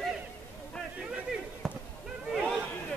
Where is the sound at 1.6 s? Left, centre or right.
Centre.